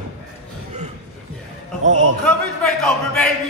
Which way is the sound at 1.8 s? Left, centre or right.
Right.